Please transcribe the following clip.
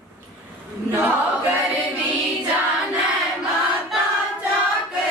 नौकर नी जानै माता।